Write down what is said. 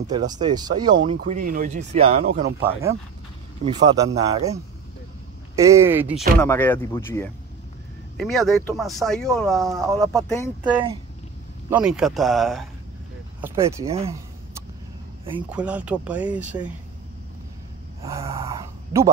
La stessa. Io ho un inquilino egiziano che non paga, che mi fa dannare e dice una marea di bugie. E mi ha detto: ma sai, io ho la patente non in Qatar, aspetti, è in quell'altro paese, Dubai.